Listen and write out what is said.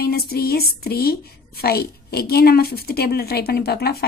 Minus 3 is 3, 5. Again நம்ம fifth டேபிளில் try பண்ணி பார்க்கலாம்.